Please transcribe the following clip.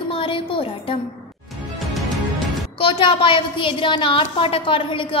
போராட்டம். கோட்டாபாயவுக்கு எதிரான ஆர்ப்பாட்டக்காரர்களுக்கு